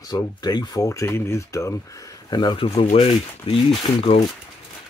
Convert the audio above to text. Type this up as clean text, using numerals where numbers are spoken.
So day 14 is done and out of the way. These can go.